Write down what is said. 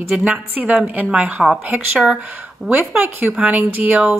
You did not see them in my haul picture with my couponing deals.